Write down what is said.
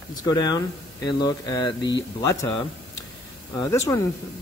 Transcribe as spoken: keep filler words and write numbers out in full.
Let's go down and look at the Bleta. Uh, this one